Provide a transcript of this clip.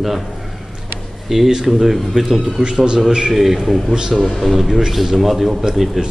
Да. И искам да ви попитам, току-що завърши конкурса в Панагюрище за млади оперни певци.